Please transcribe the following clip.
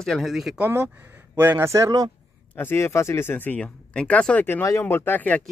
Ya les dije cómo pueden hacerlo, así de fácil y sencillo. En caso de que no haya un voltaje aquí.